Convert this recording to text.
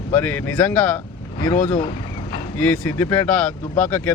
మరి నిజంగా ఈరోజు ఈ సిద్దిపేట దుబ్బాక.